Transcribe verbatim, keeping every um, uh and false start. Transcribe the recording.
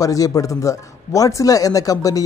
പരിചയപ്പെടുത്തുന്നത്. വാട്സില എന്ന കമ്പനി.